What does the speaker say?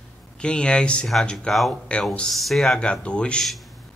Quem é esse radical? É o CH2.